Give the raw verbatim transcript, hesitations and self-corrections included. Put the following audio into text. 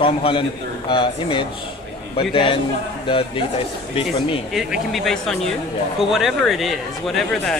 Tom Holland uh, image, but You then the data is based on me. It, it can be based on you, Yeah. but whatever it is, whatever that.